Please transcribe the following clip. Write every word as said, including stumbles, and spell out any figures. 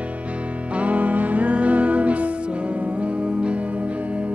I am so.